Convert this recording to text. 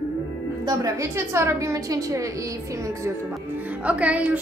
Dobra, wiecie co? Robimy cięcie i filmik z YouTube'a. Okej, już.